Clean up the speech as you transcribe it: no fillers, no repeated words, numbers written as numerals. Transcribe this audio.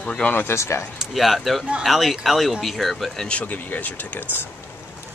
We're going with this guy. Yeah, Allie will be here, and she'll give you guys your tickets.